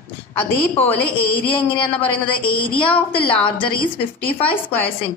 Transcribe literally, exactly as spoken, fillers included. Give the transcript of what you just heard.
അതേപോലെ ഏരിയ എങ്ങനെയാണെന്ന് പറയുന്നത്? Area of the larger is fifty five square centimeter.